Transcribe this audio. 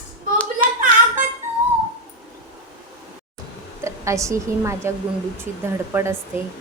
तर अशी ही माझ्या गुंडूची धडपड असते.